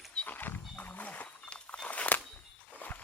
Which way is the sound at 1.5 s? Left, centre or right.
Left.